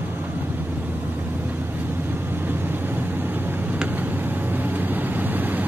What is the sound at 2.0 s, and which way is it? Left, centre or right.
Vehicle, right.